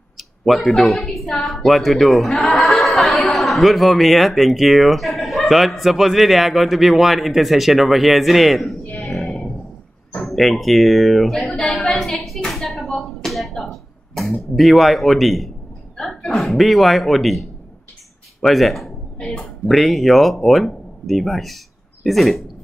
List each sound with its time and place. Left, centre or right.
0.2 s a woman's voice: centre
8.9 s a sound: centre
14.1 s a woman's voice: centre
19.1 s speech: centre
19.7 s a woman's voice: centre